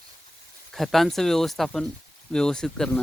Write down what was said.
खतांचं व्यवस्थापन व्यवस्थित करणं.